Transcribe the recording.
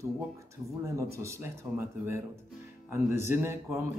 Toen we ook het gevoel hebben dat het zo slecht gaat met de wereld. En de zinnen kwam.